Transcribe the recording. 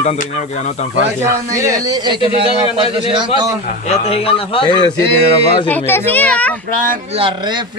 Tanto dinero que ganó tan fácil. Gracias, Nayeli, este sí sabe ganar dinero fácil. Este sí gana fácil. Este sí dinero fácil. Este sí voy a comprar la refri.